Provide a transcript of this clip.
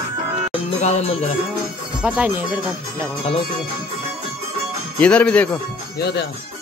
निकाले मंदिर। पता ही नहीं है मेरे को। हेलो, इधर भी देखो। ये देखो।